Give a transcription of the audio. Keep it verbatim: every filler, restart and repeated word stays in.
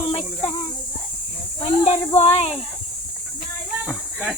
Wonder boy.